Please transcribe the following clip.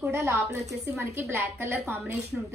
కూడా లోపల వచ్చేసి మనకి black colour combination ఉంటుంది.